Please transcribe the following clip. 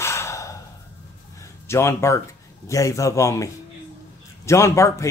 John Burke gave up on me. John Burke,